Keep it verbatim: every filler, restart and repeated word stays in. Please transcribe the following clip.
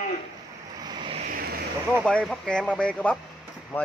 Còn có ba bê pháp kem, ba bê cơ bắp. Mời.